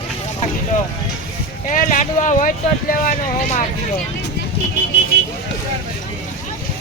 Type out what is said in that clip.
Kilo એ લાડવા હોય તો જ લેવાનો હોમાં કિલો.